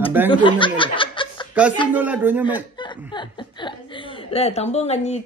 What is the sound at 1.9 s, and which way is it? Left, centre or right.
Speech, centre.